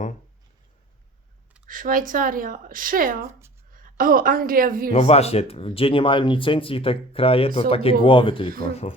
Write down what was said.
Szwajcaria, Shea. O, Anglia, Wilson. No właśnie, gdzie nie mają licencji te kraje, to Są głowy. takie głowy tylko.